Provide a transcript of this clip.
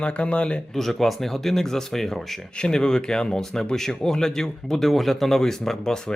На каналі. Дуже класний годинник за свої гроші. Ще невеликий анонс найближчих оглядів. Буде огляд на новий смарт-браслет.